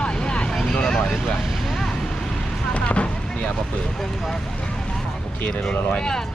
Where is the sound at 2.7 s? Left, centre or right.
Left.